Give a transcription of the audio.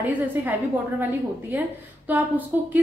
साड़ीज ऐसे heavy border वाली होती है तो आप उसको किस